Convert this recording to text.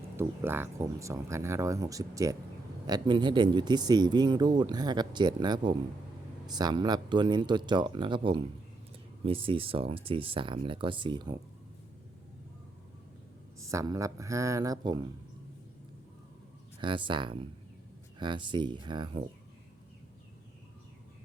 ตุลาคม 2567 แอดมินให้เด่นอยู่ที่ 4 วิ่งรูด 5 กับ 7 นะครับผมสำหรับตัวเน้นตัวเจาะนะครับผม มี 42 43 และก็ 46 สำหรับ 5 นะครับผม 53 54 56